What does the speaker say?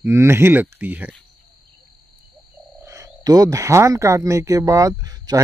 नहीं लगती है। तो धान काटने के बाद चाहे।